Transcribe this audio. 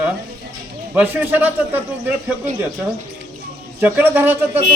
बसवेश्वराचं तत्व दिलं फेकून द्यायचं, चक्रधराचं तत्व.